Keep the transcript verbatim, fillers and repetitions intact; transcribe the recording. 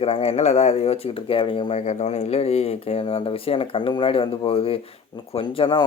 என்ன லதா இதை யோசிச்சுக்கிட்டு இருக்கே அப்படிங்கிற மாதிரி கேட்டோன்னே, இல்லடி அந்த விஷயம் எனக்கு கண்ணு முன்னாடி வந்து போகுது, இன்னும் கொஞ்சம் தான்.